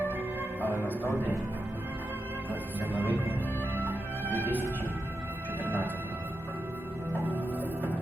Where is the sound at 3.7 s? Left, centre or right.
Right.